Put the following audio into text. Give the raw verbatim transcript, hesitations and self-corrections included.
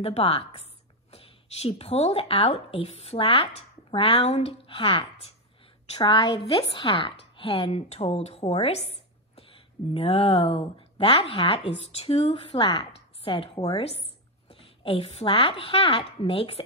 The box. She pulled out a flat, round hat. "Try this hat," Hen told Horse. "No, that hat is too flat," said Horse. "A flat hat makes